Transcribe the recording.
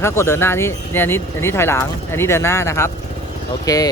ถ้ากดเดินหน้านี่เนี่ยอันนี้ถอยหลัง อันนี้เดินหน้านะครับ โอเค